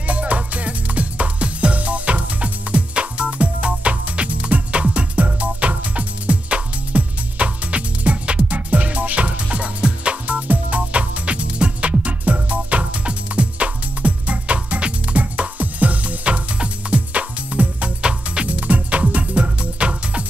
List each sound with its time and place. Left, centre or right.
0.0 s music: right
18.5 s music: right